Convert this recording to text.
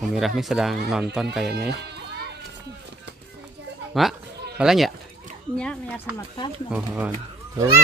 Umi Rahmi sedang nonton kayaknya ya. Mak, boleh ya? Ya, biar makan. Mohon. Tuh.